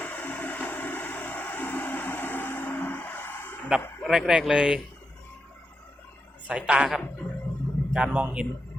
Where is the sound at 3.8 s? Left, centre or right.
Left.